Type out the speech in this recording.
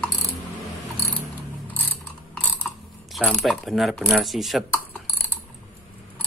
Sampai benar-benar siset.